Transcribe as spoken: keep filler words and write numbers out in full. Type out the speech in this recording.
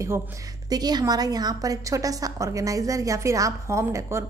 हो। तो देखिए हमारा यहाँ पर एक छोटा सा ऑर्गेनाइज़र या फिर आप होम डेकोर।